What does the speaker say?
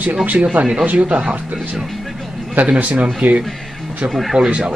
Onko siinä jotain niitä, on siinä jotain haasteellisia? Täytyy mennä sinne jonnekin, onko se joku poliisialue?